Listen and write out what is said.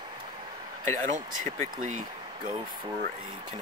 I don't typically go for a